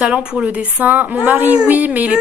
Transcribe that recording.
Talent pour le dessin. Mon mari, oui, mais il est